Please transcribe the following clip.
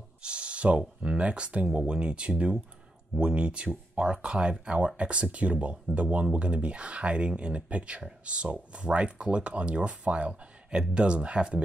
So next thing what we need to do, we need to archive our executable, the one we're going to be hiding in the picture. So right click on your file. It doesn't have to be